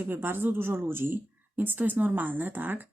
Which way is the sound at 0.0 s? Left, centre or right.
Right.